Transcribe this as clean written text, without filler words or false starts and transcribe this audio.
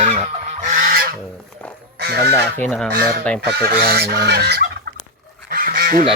Nga. So, maganda kasi na meron tayong pagkukuha ng gulay.